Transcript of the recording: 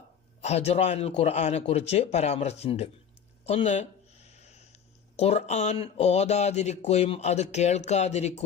ഹജ്റാനുൽ ഖുർആനെ കുറിച്ച് പരാമർശിച്ചിട്ടുണ്ട്. ഒന്ന്, ഖുർആൻ ഓതാതിരിക്കുകയും അത് കേൾക്കാതിരിക്കുകയും.